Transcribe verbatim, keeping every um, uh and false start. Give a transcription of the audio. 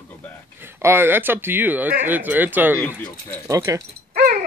Go back. Uh, that's up to you. It's it's, it's uh, I think it'll be okay. Okay.